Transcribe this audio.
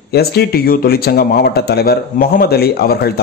SDTU தொழிற்சங்க மாவட்ட தலைவர் முகமது அலி அவர்கள்.